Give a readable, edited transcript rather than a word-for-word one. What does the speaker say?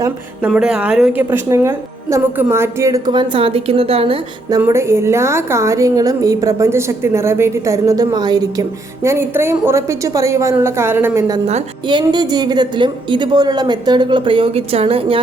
നമ്മുടെ ആരോഗ്യ പ്രശ്നങ്ങൾ നമുക്ക് മാറ്റിയെടുക്കുവാൻ സാധിക്കുന്നതാണ്. നമ്മുടെ എല്ലാ കാര്യങ്ങളും ഈ പ്രപഞ്ചശക്തി നിറവേറ്റി തരുന്നതുമായിരിക്കും. ഞാൻ ഇത്രയും ഉറപ്പിച്ചു പറയുവാനുള്ള കാരണം എന്തെന്നാൽ, എന്റെ ജീവിതത്തിലും ഇതുപോലുള്ള മെത്തേഡുകൾ പ്രയോഗിച്ചാണ് ഞാൻ.